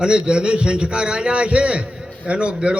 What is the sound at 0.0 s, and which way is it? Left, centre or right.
A man's voice, right.